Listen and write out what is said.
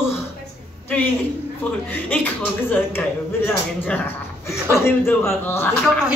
3, 4. Ikaw kung saan kayo. Bilangin niya. Baliw daw ako. Ikaw.